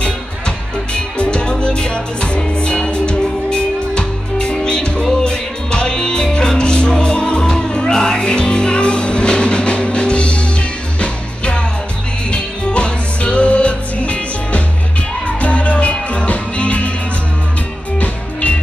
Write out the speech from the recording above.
Down the campus inside. We call it my control right now. Bradley was a DJ. That don't got me.